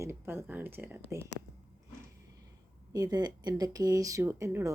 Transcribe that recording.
ഞാനിപ്പോൾ അത് കാണിച്ചു തരാം. ദേ ഇത് എന്റെ കേശു എന്നോട്.